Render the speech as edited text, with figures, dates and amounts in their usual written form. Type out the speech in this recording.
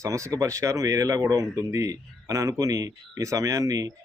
సమస్యకు పరిష్కారం వేరేలా కూడా ఉంటుంది అని అనుకుని మీ సమయాన్ని.